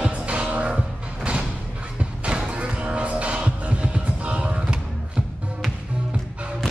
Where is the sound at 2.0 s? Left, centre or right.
Right.